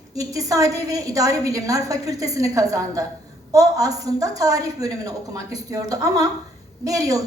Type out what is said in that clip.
İktisadi ve İdari Bilimler Fakültesini kazandı. O aslında tarih bölümünü okumak istiyordu ama bir yıl